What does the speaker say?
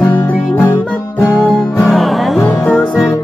Country nga mateng. Nalikaw.